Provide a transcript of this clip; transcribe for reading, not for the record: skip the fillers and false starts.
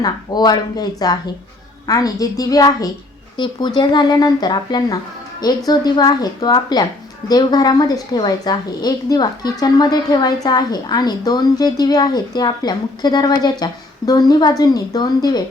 ओवाळून घ्यायचं आहे. आणि जे दिवे आहे ते पूजा झाल्यानंतर आपल्याला एक जो दिवा आहे तो आपल्या देवघरामध्येच ठेवायचा आहे, एक दिवा किचनमध्ये ठेवायचा आहे आणि दोन जे दिवे आहेत ते आपल्या मुख्य दरवाजाच्या दोन्ही बाजूंनी दोन दिवे.